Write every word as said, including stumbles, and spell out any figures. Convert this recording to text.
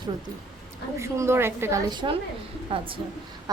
শ্রুতি, খুব সুন্দর একটা কালেকশন। আচ্ছা।